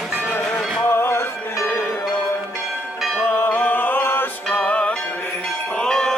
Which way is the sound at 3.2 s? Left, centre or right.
Left.